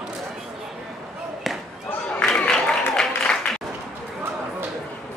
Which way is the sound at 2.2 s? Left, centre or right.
Centre.